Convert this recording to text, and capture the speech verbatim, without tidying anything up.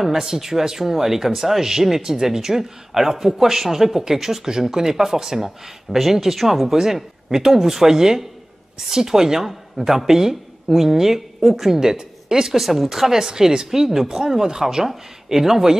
Ma situation, elle est comme ça, j'ai mes petites habitudes, alors pourquoi je changerais pour quelque chose que je ne connais pas forcément? Eh ben, j'ai une question à vous poser. Mettons que vous soyez citoyen d'un pays où il n'y ait aucune dette. Est-ce que ça vous traverserait l'esprit de prendre votre argent et de l'envoyer